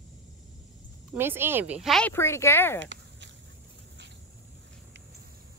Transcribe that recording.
Miss Envy. Hey, pretty girl.